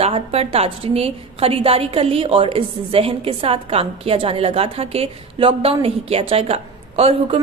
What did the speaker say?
पर ताजरी ने खरीदारी कर ली और इस जहन के साथ काम किया जाने लगा था कि लॉकडाउन नहीं किया जाएगा और हुक्म।